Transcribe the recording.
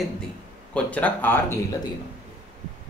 එද්දි කොච්චරක් R ගිහිල්ලා තියෙනවද?